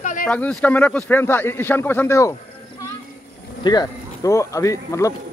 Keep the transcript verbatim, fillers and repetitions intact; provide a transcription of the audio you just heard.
प्रागज्योतिष का मेरा कुछ फ्रेंड था, ईशान को पहचानते हो? ठीक है, तो अभी मतलब।